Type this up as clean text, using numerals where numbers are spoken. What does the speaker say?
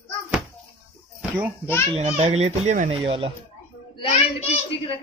क्यों बैग तो लेना, बैग ले तो लिया मैंने ये वाला। लिपस्टिक।